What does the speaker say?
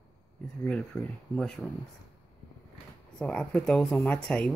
It's really pretty. Mushrooms. So I put those on my table.